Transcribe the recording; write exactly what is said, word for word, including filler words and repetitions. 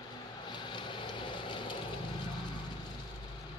(no speech)